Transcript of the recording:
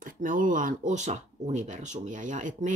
Että me ollaan osa universumia ja että me